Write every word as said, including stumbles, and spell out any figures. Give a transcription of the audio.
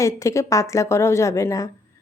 এর থেকে পাতলা করাও যাবে না।